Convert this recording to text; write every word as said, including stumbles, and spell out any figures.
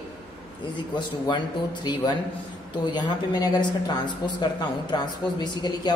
Is equal to one two three one. तो यहाँ पे मैंने अगर इसका ट्रांसपोज करता हूँ, ट्रांसपोज बेसिकली क्या।